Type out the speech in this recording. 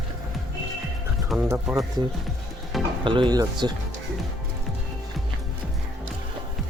ঠান্ডা পড়াতে ভালোই লাগছে।